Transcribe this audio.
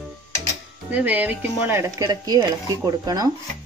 ഇത് വേവിക്കുമ്പോൾ ഇടയ്ക്കിടയ്ക്ക് ഇളക്കി കൊടുക്കണം.